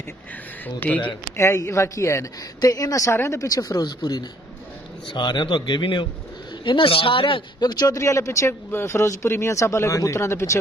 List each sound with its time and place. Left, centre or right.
0.7 s speech: centre
1.3 s a woman's voice: left
7.8 s speech: left